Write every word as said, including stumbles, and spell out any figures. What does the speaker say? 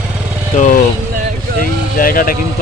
তো সেই জায়গাটা কিন্তু।